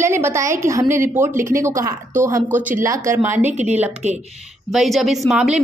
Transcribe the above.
ने बताया कि हमने रिपोर्ट लिखने को कहा तो हमको चिल्लाकर मारने के लिए लपके। वहीं जब इस मामले